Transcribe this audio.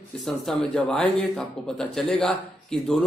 इस संस्था में जब आएंगे तो आपको पता चलेगा कि दोनों।